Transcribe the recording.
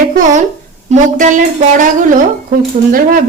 দেখুন, মুগ ডালের বড়াগুলো খুব সুন্দরভাবে।